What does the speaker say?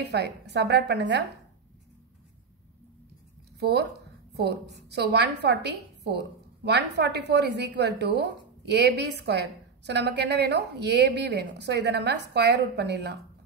5 subtract பண்ணுங்க. 4 4. So 144. 144 is equal to AB square. So நமக்கு என்ன வேணும்? ஏபி வேணும். ஸோ இதை நம்ம ஸ்கொயர் ரூட் பண்ணிடலாம்.